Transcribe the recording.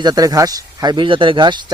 জাতের ঘাস, হাইব্রিড জাতের ঘাস।